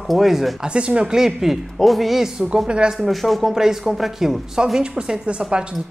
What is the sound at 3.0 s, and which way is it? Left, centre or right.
A woman's voice, centre.